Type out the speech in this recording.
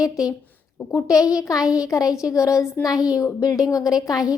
येते. कुठेही काही करायची गरज नाही, बिल्डिंग वगैरे काही.